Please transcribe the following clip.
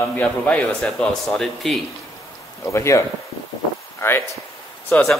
We are provided with a sample of solid P over here. Alright, so a sample